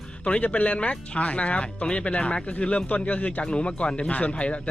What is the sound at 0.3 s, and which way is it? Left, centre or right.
Speech, left.